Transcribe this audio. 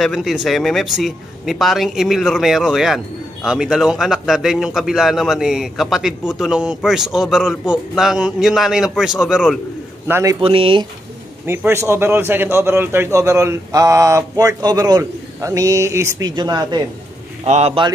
17 sa MMFC ni paring Emil Romero. Ayan. May dalawang anak na din, yung kabila naman eh, kapatid po to nung first overall po, ng yung nanay ng first overall. Nanay po ni first overall, second overall, third overall, fourth overall ni Ace Pigeon natin. Bali